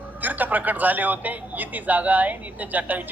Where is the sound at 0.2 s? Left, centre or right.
Right.